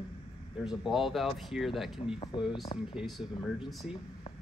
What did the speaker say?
There's a ball valve here that can be closed in case of emergency.